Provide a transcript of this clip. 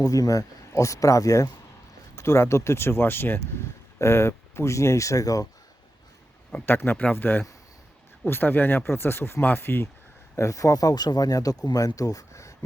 Mówimy o sprawie, która dotyczy właśnie późniejszego tak naprawdę ustawiania procesów mafii, fałszowania dokumentów.